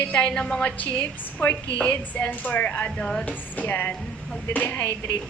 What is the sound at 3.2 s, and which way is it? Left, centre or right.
A woman's voice, left.